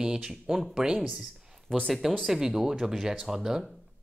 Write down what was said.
Ambiente on-premises, você tem um servidor de objetos rodando.